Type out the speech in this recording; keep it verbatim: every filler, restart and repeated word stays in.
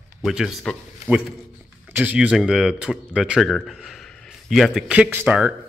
Which is with just using the, the trigger. You have to kickstart.